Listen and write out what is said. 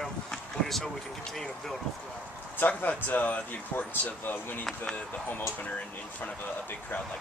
We just hope we can continue to build off of that. Talk about the importance of winning the home opener in front of a big crowd like